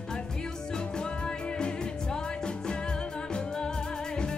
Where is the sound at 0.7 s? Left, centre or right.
Left.